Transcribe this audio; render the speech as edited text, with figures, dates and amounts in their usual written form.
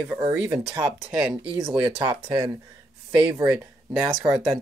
Or even top 10, easily a top 10 favorite NASCAR